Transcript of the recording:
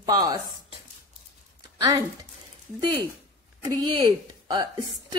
Past, and they create a